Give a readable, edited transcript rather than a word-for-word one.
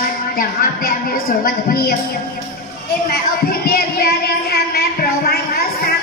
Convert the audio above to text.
ទាំងអស់ពាក់មួកសុវត្ថិភាព។ In my opinion, wearing helmet provides us some.